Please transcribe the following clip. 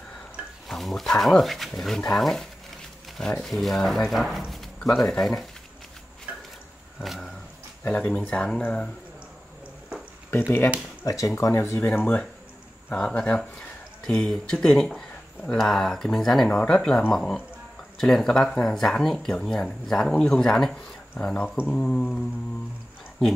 Khoảng một tháng rồi, hơn tháng ấy. Đấy, thì đây các bác có thể thấy này. Đây là cái miếng dán PPF ở trên con LG V50. Đó, các thấy không? Thì trước tiên ý, là cái miếng dán này nó rất là mỏng, cho nên các bác dán ấy, kiểu như là dán cũng như không dán này, nó cũng nhìn.